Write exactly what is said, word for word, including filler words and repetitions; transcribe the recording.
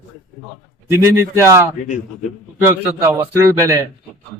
ದಿನನಿತ್ಯ ಉಪಯೋಗಿಸುವಂತ ವಸ್ತುಗಳ ಬೆಲೆ.